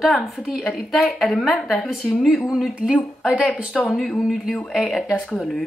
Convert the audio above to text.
Døren, fordi at i dag er det mandag, det vil sige ny uge, nyt liv. Og i dag består ny uge, nyt liv af, at jeg skal ud og løbe.